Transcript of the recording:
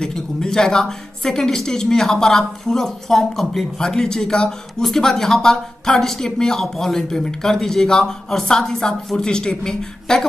देखने को मिल जाएगा। सेकंड स्टेज में यहाँ पर आप पूरा फॉर्म कंप्लीट भर लीजिएगा। उसके बाद यहाँ पर थर्ड स्टेप में आप ऑनलाइन पेमेंट कर दीजिएगा और साथ ही साथ फोर्थ स्टेप में टेक।